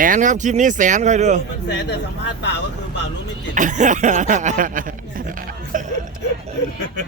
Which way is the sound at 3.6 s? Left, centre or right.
Right.